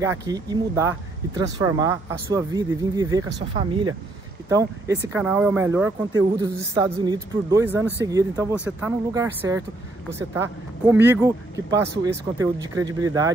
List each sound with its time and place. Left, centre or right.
0.0 s speech: centre